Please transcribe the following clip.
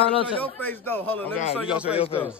Show your face though. Hold on, let me show your face though.